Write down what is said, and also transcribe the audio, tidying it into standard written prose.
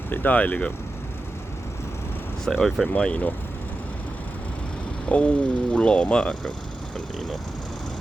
ใช้ได้เลยครับ ใส่อ้อยไฟไหม้เนาะ โอ้หล่อมากครับคันนี้เนาะ